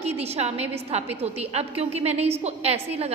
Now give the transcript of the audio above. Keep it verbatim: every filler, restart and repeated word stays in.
की दिशा में विस्थापित होती। अब क्योंकि मैंने इसको ऐसे लगा।